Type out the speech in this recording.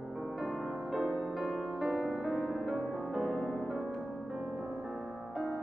(no speech)